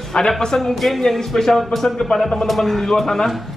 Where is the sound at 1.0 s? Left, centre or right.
Centre.